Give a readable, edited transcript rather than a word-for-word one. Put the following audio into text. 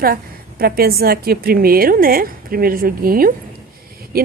Pra pesar aqui o primeiro, né? Primeiro joguinho. E